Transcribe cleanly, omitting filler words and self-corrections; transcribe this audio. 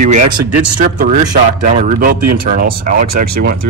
We actually did strip the rear shock down. We rebuilt the internals. Alex actually went through